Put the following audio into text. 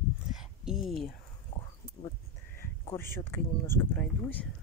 И вот корщеткой немножко пройдусь.